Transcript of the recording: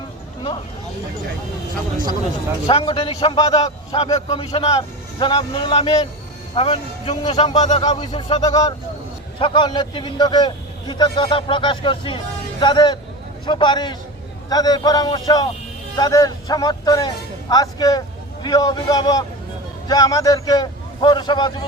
সাংগঠনিক সম্পাদক সাবেক কমিশনার জনাব নুরুল আমিন এবং যুগ্ম সম্পাদক আবু ইউসুফ সওদাগর, সকল নেতৃবৃন্দকে কৃতজ্ঞতা প্রকাশ করছি, যাদের সুপারিশ, যাদের পরামর্শ, যাদের সমর্থনে আজকে প্রিয় অভিভাবক যে আমাদেরকে পৌরসভা যুব।